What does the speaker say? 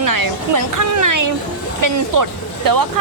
ในเหมือนข้างในเป็นสด แต่ว่า